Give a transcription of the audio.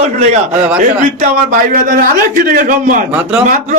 টাকা। আচ্ছা, বাচ্চারা। এই বৃত্তে আমার ভাই ব্রাদার আরো 100 টাকা সম্মান। মাত্র? মাত্র।